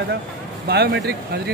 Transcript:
હતા. બાયોમેટ્રિક હાજરી.